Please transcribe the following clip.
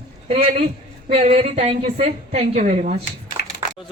Really, we are very thank you, sir. Thank you very much.